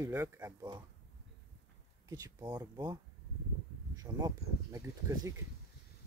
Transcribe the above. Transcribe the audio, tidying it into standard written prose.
Ülök ebbe a kicsi parkba, és a nap megütközik.